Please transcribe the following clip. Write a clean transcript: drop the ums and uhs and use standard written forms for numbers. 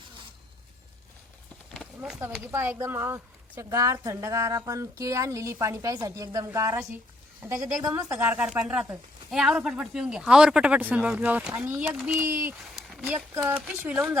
मस्तपैकी पहा एकदम असं गार थंडगार आपण केळी आणलेली पाणी प्यायसाठी एकदम गार अशी, आणि त्याच्यात एकदम मस्त गार गार पाणी राहतं. हे आवर पटपट पिऊन घ्या. आवर पटापट सोनपापडी आवर. आणि एक बी एक पिशवी लावून.